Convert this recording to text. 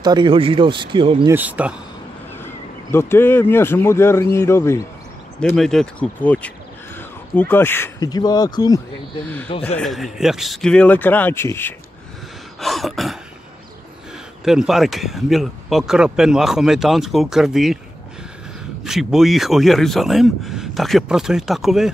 Starého židovského města do téměř moderní doby. Jdeme, dědku, pojď. Ukaž divákům, jak skvěle kráčíš. Ten park byl pokropen machometánskou krví při bojích o Jeruzalém, takže proto je takové.